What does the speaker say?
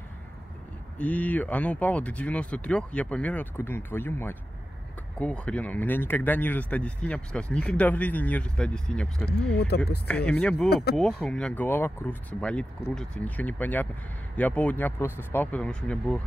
И оно упало до 93, я померил, такой думаю, твою мать, какого хрена? У меня никогда ниже 110 не опускалось. Никогда в жизни ниже 110 не опускалось. Ну вот опустилось. И мне было плохо, у меня голова кружится, болит, кружится, ничего не понятно. Я полдня просто спал, потому что мне было